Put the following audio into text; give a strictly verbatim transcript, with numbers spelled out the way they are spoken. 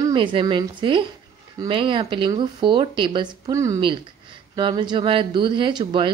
Measurement से मैं यहाँ पे लूँगी four tablespoon milk. Normal जो हमारा दूध है जो बॉईल।